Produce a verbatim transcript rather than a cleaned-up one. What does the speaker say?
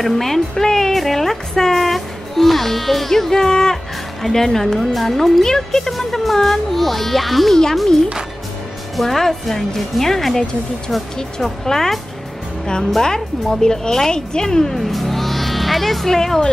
Permen Play Relaxa, mantul juga. Ada Nano Nano Milky teman-teman. Wah, yummy yummy. Wow, selanjutnya ada Choki-Choki coklat gambar mobil legend. Ada Sleo.